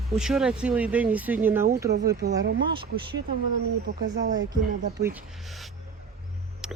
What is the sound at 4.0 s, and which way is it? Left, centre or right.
Speech, right.